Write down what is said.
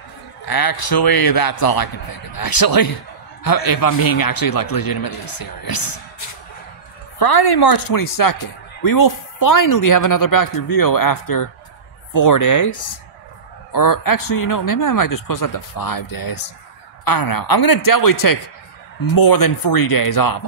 Actually, that's all I can think of, actually. If I'm being actually, like, legitimately serious. Friday, March 22nd, we will finally have another Backyard Video after 4 days. Or actually, you know, maybe I might just push that to 5 days. I don't know. I'm gonna definitely take more than 3 days off.